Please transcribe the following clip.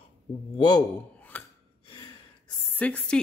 Whoa. 60